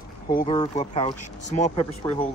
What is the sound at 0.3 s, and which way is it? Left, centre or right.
Speech, centre.